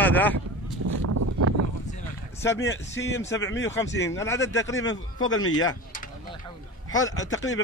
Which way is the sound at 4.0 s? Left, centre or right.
Centre.